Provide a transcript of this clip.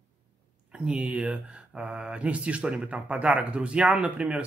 Не отнести что-нибудь там в подарок друзьям, например.